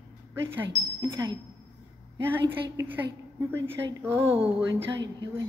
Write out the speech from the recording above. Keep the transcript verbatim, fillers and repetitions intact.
Go inside. Inside. Yeah, inside, inside. You go inside. Oh, inside. You go.